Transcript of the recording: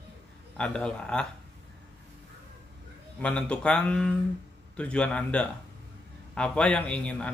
Adalah menentukan tujuan Anda. Apa yang ingin